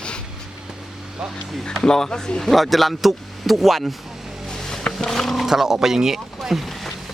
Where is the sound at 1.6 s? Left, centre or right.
Centre.